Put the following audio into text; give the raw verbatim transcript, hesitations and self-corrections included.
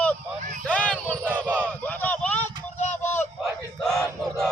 Pakistan murdabad. Murdabad, murdabad. Pakistan.